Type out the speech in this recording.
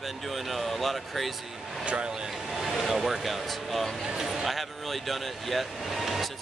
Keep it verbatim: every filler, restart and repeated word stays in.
Been doing a lot of crazy dryland uh, workouts. Um, I haven't really done it yet since.